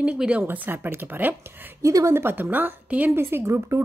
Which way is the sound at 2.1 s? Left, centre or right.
Right.